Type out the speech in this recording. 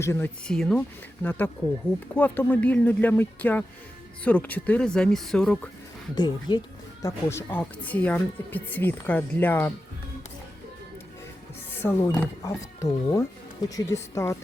Знижено ціну на таку губку автомобільну для миття 44 замість 49. Також акція підсвітка для салонів авто. Хочу дістати.